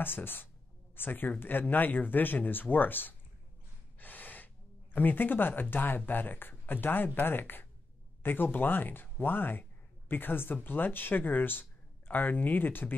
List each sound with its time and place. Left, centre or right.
0.0 s speech: left
4.0 s gasp: left
4.9 s speech: left